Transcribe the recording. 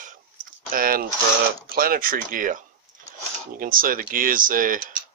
And the planetary gear. You can see the gears there.